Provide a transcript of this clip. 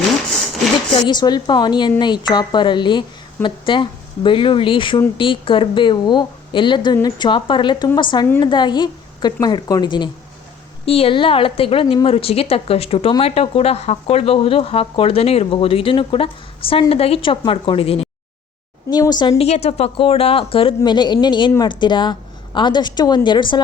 ಇದಕ್ಕಾಗಿ ಸ್ವಲ್ಪ ಆನಿಯನ್ನ ಈ ಚಾಪರಲ್ಲಿ ಮತ್ತು ಬೆಳ್ಳುಳ್ಳಿ, ಶುಂಠಿ, ಕರಿಬೇವು ಎಲ್ಲದನ್ನು ಚಾಪರಲ್ಲೇ ತುಂಬ ಸಣ್ಣದಾಗಿ ಕಟ್ ಮಾಡಿ ಇಟ್ಕೊಂಡಿದ್ದೀನಿ. ಈ ಎಲ್ಲ ಅಳತೆಗಳು ನಿಮ್ಮ ರುಚಿಗೆ ತಕ್ಕಷ್ಟು. ಟೊಮೆಟೊ ಕೂಡ ಹಾಕ್ಕೊಳ್ಬಹುದು, ಹಾಕ್ಕೊಳ್ದೇ ಇರಬಹುದು. ಇದನ್ನು ಕೂಡ ಸಣ್ಣದಾಗಿ ಚಾಪ್ ಮಾಡ್ಕೊಂಡಿದ್ದೀನಿ. ನೀವು ಸಂಡಿಗೆ ಅಥವಾ ಪಕೋಡ ಕರಿದ ಮೇಲೆ ಎಣ್ಣೆನ ಏನು ಮಾಡ್ತೀರಾ? ಆದಷ್ಟು ಒಂದೆರಡು ಸಲ.